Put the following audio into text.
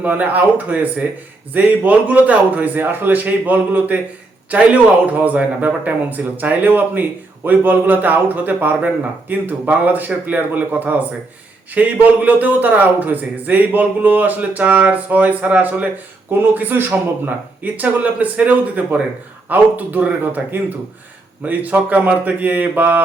মানে আউট হয়েছে, যেই বলগুলোতে আউট হয়েছে, আসলে সেই বলগুলোতে চাইলেও আউট হওয়া যায় না, ব্যাপারটা এমন ছিল। চাইলেও আপনি ওই বলগুলোতে আউট হতে পারবেন না, কিন্তু বাংলাদেশের প্লেয়ার বলে কথা আছে, সেই বলগুলোতেও তারা আউট হয়েছে। যেই বলগুলো আসলে 4-6 ছাড়া আসলে কোনো কিছুই সম্ভব না, ইচ্ছা করলে আপনি ছেড়েও দিতে পারেন, আউট তো দূরের কথা। কিন্তু এই ছক্কা মারতে গিয়ে বা